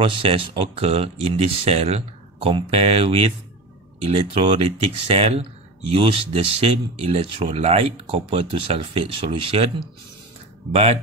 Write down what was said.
Process occur in this cell compared with electrolytic cell use the same electrolyte, copper to sulfate solution, but